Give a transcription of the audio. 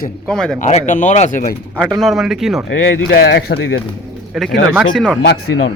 কমাই দেন। আর একটা নর আছে ভাই। আর একটা নর মানে এটা কি নর? এই দুইটা একসাথে দিয়ে দিন। এটা কি নর? মাক্সি নর? মাক্সি নর।